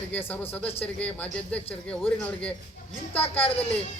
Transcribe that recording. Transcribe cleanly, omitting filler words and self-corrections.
ಸರ್ವ ಸದಸ್ಯರಿಗೆ, ಮಾಜಿ ಅಧ್ಯಕ್ಷರಿಗೆ, ಊರಿನವರಿಗೆ ಇಂಥ ಕಾರ್ಯದಲ್ಲಿ.